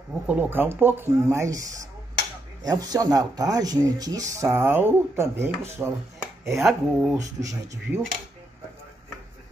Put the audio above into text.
Vou colocar um pouquinho, mas é opcional, tá, gente? E sal também, pessoal, é a gosto, gente, viu?